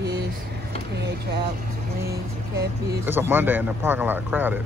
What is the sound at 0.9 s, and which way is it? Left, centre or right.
Speech, right.